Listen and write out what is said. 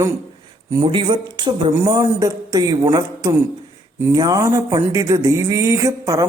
முடிவற்ற பிரம்மாண்டத்தை உணர்த்தும் ஞான பண்டித தெய்வீக.